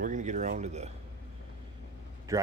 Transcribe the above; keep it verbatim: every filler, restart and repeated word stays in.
We're gonna get around to the